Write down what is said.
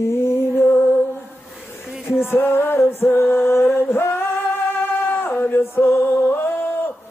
그 사람 사랑하면서.